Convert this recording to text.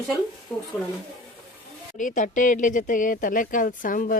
ಕೂಗ್ಸ್ಕೊಳ್ಳೋಣ. ನೋಡಿ, ತಟ್ಟೆ ಇಡ್ಲಿ ಜೊತೆಗೆ ತಲೆಕಾಲು ಸಾಂಬಾರು.